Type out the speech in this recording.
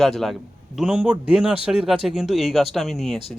গাছ লাগবে। 2 নম্বর ডে নার্সারির কাছে কিন্তু এই গাছটা আমি নিয়ে এসেছি।